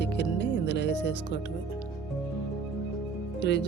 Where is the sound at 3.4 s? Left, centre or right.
Left.